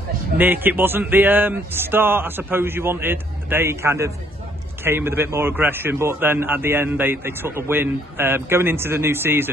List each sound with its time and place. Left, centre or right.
0.4 s a man's voice: centre